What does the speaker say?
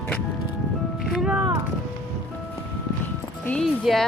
Hurra! Vi igen.